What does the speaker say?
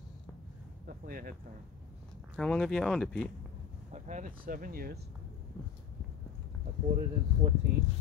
Definitely a head turn. How long have you owned it, Pete? I've had it 7 years. I bought it in 14.